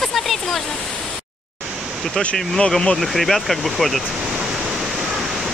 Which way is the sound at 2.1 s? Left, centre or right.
Centre.